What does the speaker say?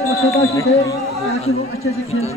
शाबाशी दे ताकि वो अच्छे से खेल।